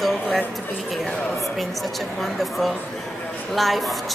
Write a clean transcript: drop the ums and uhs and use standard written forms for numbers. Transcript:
So glad to be here. It's been such a wonderful life.